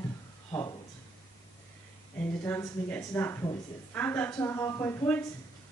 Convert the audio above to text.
Hold. End of dance when we get to that point. So let's add that to our halfway point.